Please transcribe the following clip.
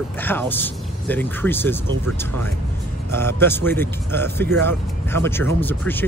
House that increases over time. Best way to figure out how much your home is appreciated.